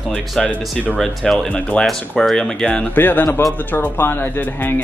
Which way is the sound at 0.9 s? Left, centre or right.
Centre.